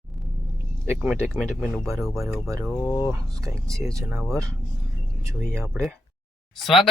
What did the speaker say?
એક મિનિટ, એક મિનિટ, એક મિનિટ, ઉભા રહો, ઉભા રહો, ઉભા રહો. કંઈક છે જનાવર, જોઈએ આપણે. સ્વાગત.